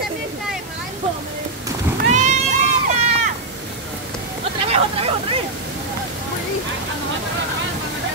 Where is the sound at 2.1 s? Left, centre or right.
Right.